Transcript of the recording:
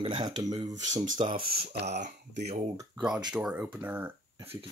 I'm gonna have to move some stuff. The old garage door opener, if you can